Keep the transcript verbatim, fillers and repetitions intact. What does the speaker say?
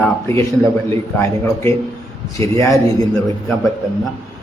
Application ലെവലിൽ ഈ കാര്യങ്ങളൊക്കെ ശരിയായ രീതിയിൽ നിർവഹിക്കാൻ പറ്റുന്ന.